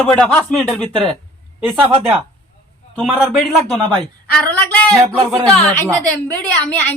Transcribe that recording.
এটা 5 মিনিটের ভিতরে এই সাফা দেয়া, তোমার আর বেড়ি লাগতো না ভাই। আরো লাগলে কইছি হেবলার করে হেবলা। তো আইনা দেম বেড়ি আমি।